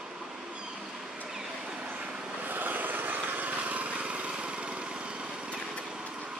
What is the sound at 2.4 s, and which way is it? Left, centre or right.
Vehicle, right.